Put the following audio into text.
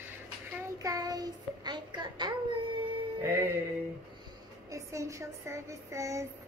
Hi guys, I've got Alan. Hey. Essential Services.